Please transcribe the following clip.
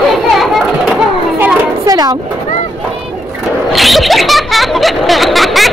Selam. Selam.